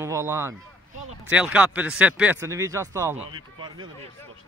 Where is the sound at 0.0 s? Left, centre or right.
Centre.